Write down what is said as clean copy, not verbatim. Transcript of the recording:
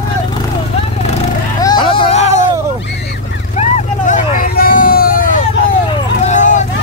¡Al otro lado!